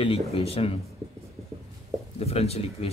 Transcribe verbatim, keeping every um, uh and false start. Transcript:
Equation, differential equation.